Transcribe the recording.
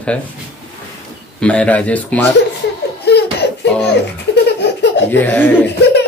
है। मैं राजेश कुमार और ये है।